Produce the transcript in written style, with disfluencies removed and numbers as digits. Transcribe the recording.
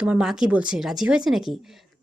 তোমার মা কি বলছে, রাজি হয়েছে নাকি?